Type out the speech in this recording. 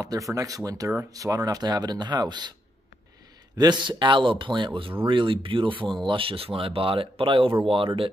There for next winter, so I don't have to have it in the house. This aloe plant was really beautiful and luscious when I bought it, but I overwatered it.